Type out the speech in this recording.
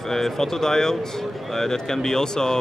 Photodiodes that can be also